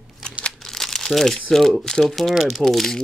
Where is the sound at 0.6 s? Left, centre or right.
Centre.